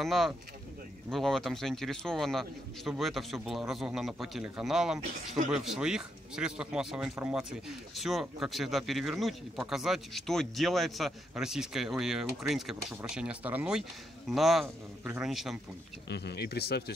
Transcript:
Она была в этом заинтересована, чтобы это все было разогнано по телеканалам, чтобы в своих средствах массовой информации все, как всегда, перевернуть и показать, что делается российской, ой, украинской, прошу прощения, стороной на приграничном пункте. Мгм. И представьте.